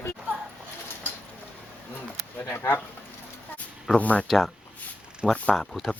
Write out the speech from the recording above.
ไปไหนครับ ลงมาจากวัดป่าภูทับ